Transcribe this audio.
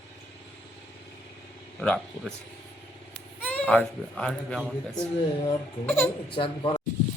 রাগ করেছে, আসবে আসবে আমার কাছে। চান।